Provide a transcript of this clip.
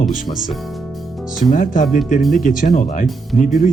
Oluşması. Sümer tabletlerinde geçen olay, Nibiru.